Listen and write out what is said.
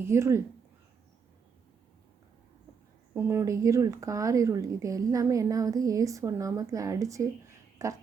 இருள், உங்களுடைய இருள், காரிருள், இது எல்லாமே என்ன ஆகுது? இயேசுவோட நாமத்தில் அடித்து.